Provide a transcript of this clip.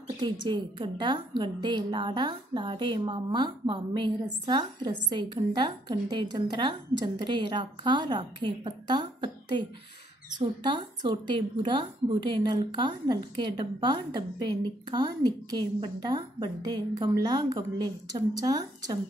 भतीजे, गड्ढा गड्ढे, लाड़ा लाड़े, मामा मामे, रस्सा रस्से, गंढा गंढे, जंदरा जंदरे, राखा राखे, पत्ता पत्ते, सोटा सोटे, बुरा बुरे, नलका नलके, डब्बा डब्बे, निक्का निक्के, बड्डा बड्डे, गमला गमले, चमचा चमचे।